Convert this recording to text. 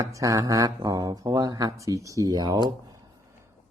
ชาฮักอ๋อเพราะว่าฮักสีเขียว